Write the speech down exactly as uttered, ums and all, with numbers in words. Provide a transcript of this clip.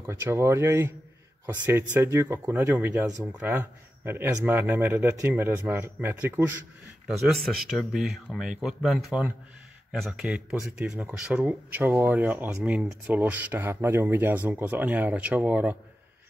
A csavarjai, ha szétszedjük, akkor nagyon vigyázzunk rá, mert ez már nem eredeti, mert ez már metrikus, de az összes többi, amelyik ott bent van, ez a két pozitívnak a saru csavarja, az mind colos, tehát nagyon vigyázzunk az anyára, csavarra.